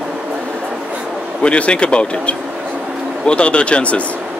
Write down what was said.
When you think about it, what are their chances?